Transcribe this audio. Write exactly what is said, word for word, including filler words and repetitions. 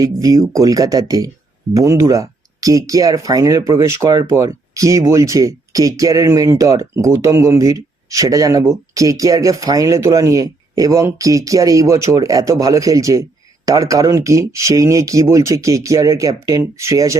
View কলকাতাতে। বন্ধুরা, KKR ফাইনালে প্রবেশ করার পর কী বলছে কেকেআরের মেন্টর গৌতম গম্ভীর, সেটা জানাবো। কেকেআরকে ফাইনালে তোলা নিয়ে এবং কেকেআর এই বছর এত ভালো খেলছে তার কারণ কি, সেই নিয়ে কি বলছে কেকেআরের ক্যাপ্টেন শ্রেয়াস।